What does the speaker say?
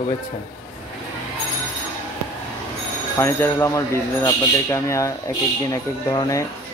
শুভেচ্ছা। ফার্নিচার হলো আমার বিজনেস। আপনাদেরকে আমি এক এক দিন এক এক ধরনের।